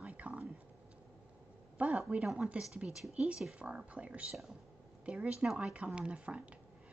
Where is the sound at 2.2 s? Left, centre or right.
Centre.